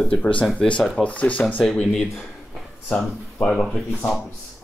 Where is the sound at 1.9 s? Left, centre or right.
Centre.